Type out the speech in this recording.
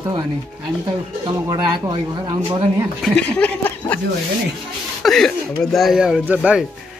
अनि हामी त तमकोबाट आएको, अघि भर्खर आउनु पर्यो नि यहाँ। जो भयो नि। हाम्रो दाइ यहाँ हुनुहुन्छ, दाइ।